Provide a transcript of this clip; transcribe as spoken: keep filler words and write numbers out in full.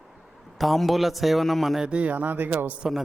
తాంబూల సేవనం అనేది అనాదిగా వస్తున్నది.